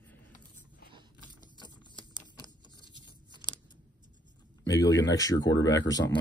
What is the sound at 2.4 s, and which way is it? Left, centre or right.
Tearing, centre.